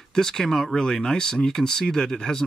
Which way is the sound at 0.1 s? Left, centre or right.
Centre.